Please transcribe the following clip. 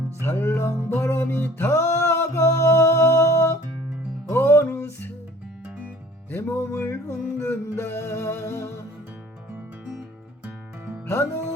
살랑바람이 타가 어느새 내 몸을 흔든다. 하늘.